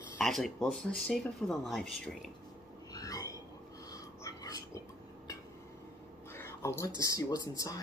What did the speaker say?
Actually, well, let's save it for the live stream. No, I must open it. I want to see what's inside.